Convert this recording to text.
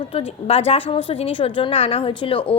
সমস্ত জিনিস ওর জন্য আনা হয়েছিল ও।